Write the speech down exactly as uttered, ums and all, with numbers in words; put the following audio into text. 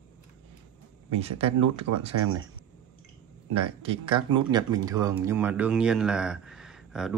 Mình sẽ test nút cho các bạn xem này. Đấy, thì các nút Nhật bình thường, nhưng mà đương nhiên là.